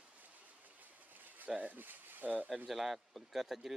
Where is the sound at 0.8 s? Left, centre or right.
Right.